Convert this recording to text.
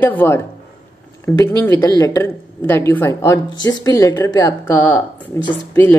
The word beginning with the letter that you find, और जिस भी लेटर